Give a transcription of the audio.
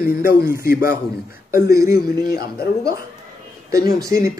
Ni ndaw ñi fii baaxuñu, ëllëg réew mi lu ñuy am dara lu baax te ñoom seeni.